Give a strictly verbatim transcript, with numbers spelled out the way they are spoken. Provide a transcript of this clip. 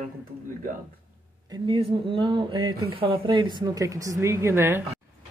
Com tudo ligado. É mesmo? Não, é, tem que falar pra ele se não quer que desligue, né?